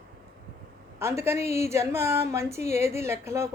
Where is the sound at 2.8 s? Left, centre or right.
Centre.